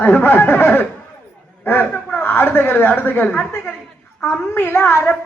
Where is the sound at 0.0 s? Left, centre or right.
Left.